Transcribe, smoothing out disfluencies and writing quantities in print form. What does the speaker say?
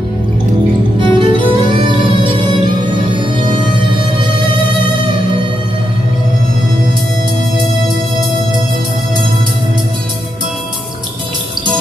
(no speech)